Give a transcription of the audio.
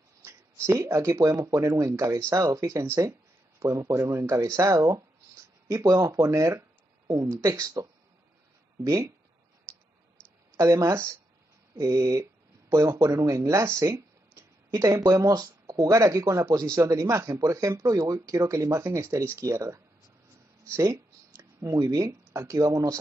¿Sí? Aquí podemos poner un encabezado, fíjense. Podemos poner un encabezado y podemos poner un texto. Bien. Además, podemos poner un enlace y también podemos jugar aquí con la posición de la imagen. Por ejemplo, yo quiero que la imagen esté a la izquierda. ¿Sí? Muy bien. Aquí vámonos.